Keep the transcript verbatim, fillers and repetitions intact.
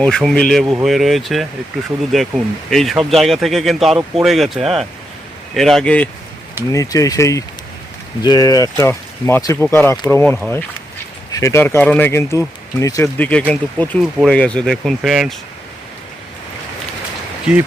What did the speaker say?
মৌসুম্বি লেবু হয়ে রয়েছে, একটু শুধু দেখুন। এই সব জায়গা থেকে কিন্তু আরও পড়ে গেছে। হ্যাঁ, এর আগে নিচে সেই যে একটা মাছি পোকার আক্রমণ হয়, সেটার কারণে কিন্তু নিচের দিকে কিন্তু প্রচুর পড়ে গেছে। দেখুন ফ্রেন্ডস, কি।